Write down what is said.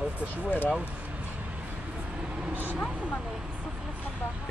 Aus der Schuhe raus. Schau mal, so viele von da.